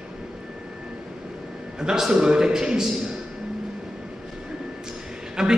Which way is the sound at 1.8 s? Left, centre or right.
Centre.